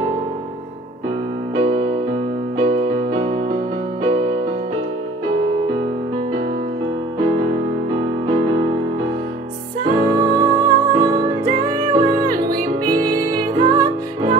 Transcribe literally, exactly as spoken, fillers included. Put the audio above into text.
Someday when we meet up